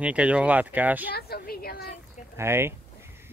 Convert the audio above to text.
Keď ho hladkáš. Ja som videla. Hej.